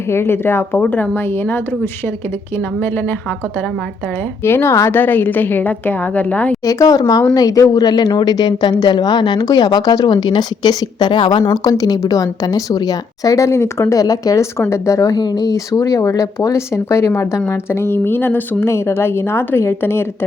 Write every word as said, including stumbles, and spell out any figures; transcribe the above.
ಹೇಳಿದ್ರೆ ಆ ಪೌಡ್ರಮ್ಮ ಏನಾದ್ರೂ ವಿಷಯ ಕೆದಕಿ ನಮ್ಮೇಲೆನೆ ಹಾಕೋ ತರ ಮಾಡ್ತಾಳೆ. ಏನೋ ಆಧಾರ ಇಲ್ಲದೆ ಹೇಳಕ್ಕೆ ಆಗಲ್ಲ. ಹೇಗೋ ಅವ್ರ ಮಾವನ್ನ ಇದೇ ಊರಲ್ಲೇ ನೋಡಿದೆ ಅಂತಂದಲ್ವಾ, ನನಗೂ ಯಾವಾಗಾದ್ರೂ ಒಂದಿನ ಸಿಕ್ಕೇ ಸಿಗ್ತಾರೆ, ಅವ ನೋಡ್ಕೊಂತೀನಿ ಬಿಡು ಅಂತಾನೆ ಸೂರ್ಯ. ಸೈಡಲ್ಲಿ ನಿಂತ್ಕೊಂಡು ಎಲ್ಲ ಕೇಳಿಸ್ಕೊಂಡಿದ್ದ ರೋಹಿಣಿ, ಈ ಸೂರ್ಯ ಒಳ್ಳೆ ಪೊಲೀಸ್ ಎನ್ಕ್ವೈರಿ ಮಾಡ್ದಂಗೆ ಮಾಡ್ತಾನೆ, ಈ ಮೀನನ್ನು ಸುಮ್ಮನೆ ಇರಲ್ಲ, ಏನಾದ್ರೂ ಹೇಳ್ತಾನೆ ಇರ್ತಾಳೆ.